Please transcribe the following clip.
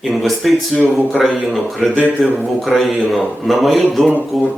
Інвестицію в Україну, кредити в Україну. На мою думку,